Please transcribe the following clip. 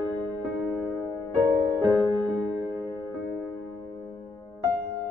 (no speech)